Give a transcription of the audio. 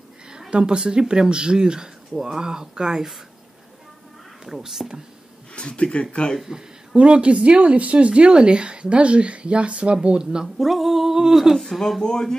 Там, посмотри, прям жир. Вау, кайф. Просто. Ты как кайф. Уроки сделали, все сделали. Даже я свободна. Ура! Я свободен.